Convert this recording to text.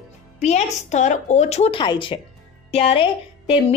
PH સ્તર ઓછું થાય છે ત્યારે તે.